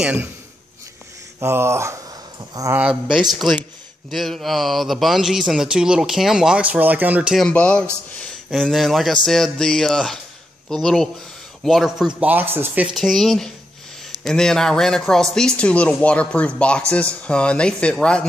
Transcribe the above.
And I basically did the bungees and the two little Camlocks for like under 10 bucks. And then, like I said, the little waterproof box is 15. And then I ran across these two little waterproof boxes, and they fit right